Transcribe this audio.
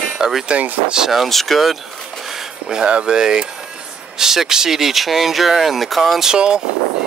Everything sounds good. We have a 6 CD changer in the console.